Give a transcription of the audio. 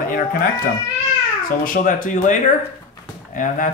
Interconnect them. So we'll show that to you later. And that's